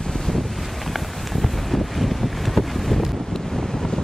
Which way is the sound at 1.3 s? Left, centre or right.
Centre.